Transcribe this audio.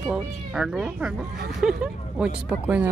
Плавать. Ого, ого. Очень спокойная.